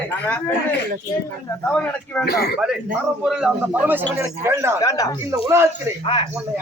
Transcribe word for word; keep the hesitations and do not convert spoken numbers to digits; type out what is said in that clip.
இந்த தவம் எனக்கு வேண்டாம். பரம்பொருள் அந்த பரமசிவன் எனக்கு வேண்டாம். வேண்டாம். இந்த உலகத்திலே உன்னை.